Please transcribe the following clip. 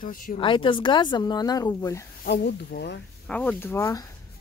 А это с газом, но она рубль. А вот два. А вот два.